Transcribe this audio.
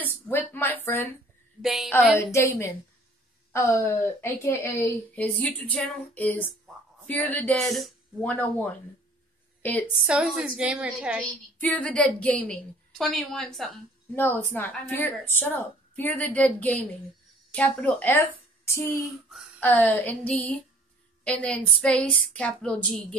With my friend Damon. Damon. AKA his YouTube channel is Fear the Dead 101. It's so is his gamer tag. Fear the Dead Gaming. 21 something. No, it's not. Shut up. Fear the Dead Gaming. Capital F T N D, and then space capital G.